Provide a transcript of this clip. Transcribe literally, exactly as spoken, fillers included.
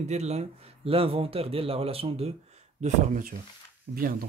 ندير l'inventaire ديال la relation de de fermeture. Bien, donc.